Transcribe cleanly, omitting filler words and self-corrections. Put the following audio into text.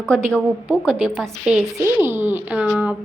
కొద్దిగా ఉప్పు, కొద్దిగా పసుపు వేసి.